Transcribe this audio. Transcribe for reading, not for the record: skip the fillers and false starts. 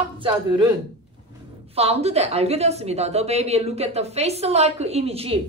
과학자들은 found that, 알게 되었습니다. The baby look at the face-like image.